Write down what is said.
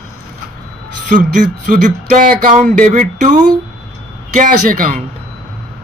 Sudipta account debit to cash account.